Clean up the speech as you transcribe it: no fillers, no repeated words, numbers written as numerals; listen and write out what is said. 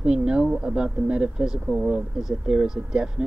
We know about the metaphysical world is that there is a definite